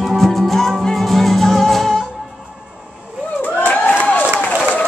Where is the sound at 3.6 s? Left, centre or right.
Left.